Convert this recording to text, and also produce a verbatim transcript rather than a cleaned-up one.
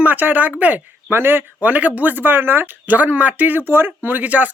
মাচায় রাখবে, মানে অনেকে বুঝতে পারে না, যখন মাটির উপর মুরগি চাষ।